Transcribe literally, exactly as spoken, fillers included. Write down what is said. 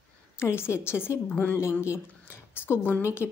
और इसे अच्छे से भून लेंगे। इसको भूनने के।